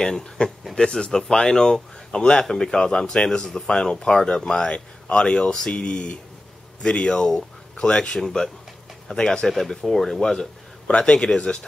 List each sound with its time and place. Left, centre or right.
0.0 s speech: centre
9.5 s speech: centre
10.9 s speech: left